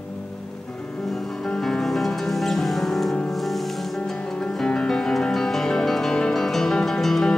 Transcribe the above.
(no speech)